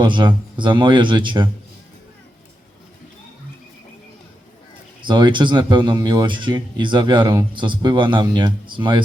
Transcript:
Boże, za moje życie. Za ojczyznę pełną miłości i za wiarę, co spływa na mnie z.